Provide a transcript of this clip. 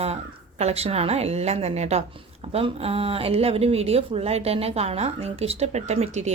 കളക്ഷനാണ് എല്ലാം തന്നെ കേട്ടോ. അപ്പം എല്ലാവരും വീഡിയോ ഫുള്ളായിട്ട് തന്നെ കാണാം. നിങ്ങൾക്ക് ഇഷ്ടപ്പെട്ട മെറ്റീരിയൽ.